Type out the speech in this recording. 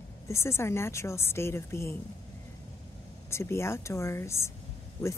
This is our natural state of being, to be outdoors with